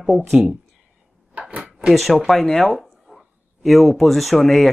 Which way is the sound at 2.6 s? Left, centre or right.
Centre.